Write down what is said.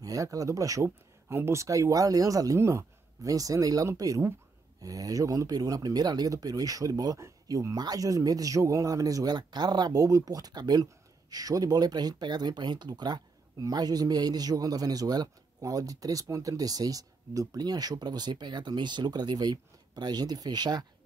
É aquela dupla show. Vamos buscar aí o Alianza Lima, vencendo aí lá no Peru. É, jogando no Peru, na primeira liga do Peru aí, show de bola. E o mais 2,5 desse jogão lá na Venezuela, Carabobo e Porto Cabello. Show de bola aí pra gente pegar também, pra gente lucrar. O mais 2,5 aí nesse jogão da Venezuela, com a odd de 3.36. Duplinha show pra você pegar também esse lucrativo aí, pra gente fechar.